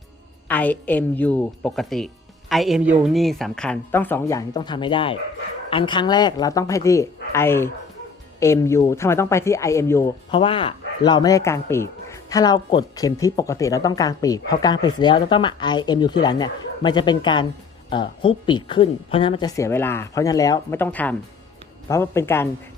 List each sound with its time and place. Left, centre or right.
0.4 s speech: centre